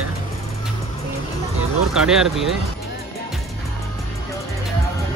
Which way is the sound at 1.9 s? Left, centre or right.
Centre.